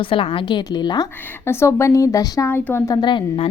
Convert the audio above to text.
ಸಲ ಆಗೇ ಇರಲಿಲ್ಲ. ಸೊ ಬನ್ನಿ, ದರ್ಶನ ಆಯಿತು ಅಂತಂದರೆ.